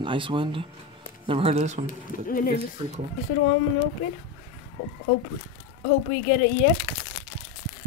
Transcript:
Icewind. Never heard of this one, but this is pretty cool. This is the one I'm gonna open. Hope we get an EX.